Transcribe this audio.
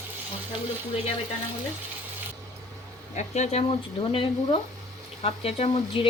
মশলাগুলো পুড়ে যাবে তা না হলে। 1 চা চামচ ধনে গুঁড়ো, হাফ চা চামচ জিরে।